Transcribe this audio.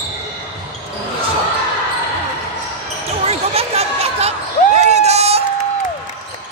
Don't worry, go back up, back up. There you go.